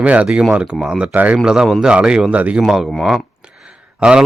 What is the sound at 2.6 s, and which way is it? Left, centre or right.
Speech, centre.